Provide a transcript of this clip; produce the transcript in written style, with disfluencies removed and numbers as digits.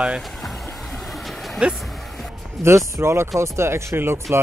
This roller coaster actually looks